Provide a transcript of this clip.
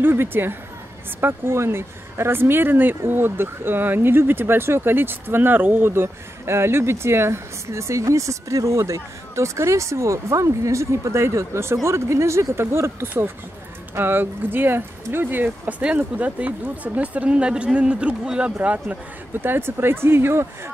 Любите спокойный, размеренный отдых, не любите большое количество народу, любите соединиться с природой, то, скорее всего, вам Геленджик не подойдет, потому что город Геленджик – это город-тусовка, где люди постоянно куда-то идут, с одной стороны набережной на другую, обратно, пытаются пройти ее.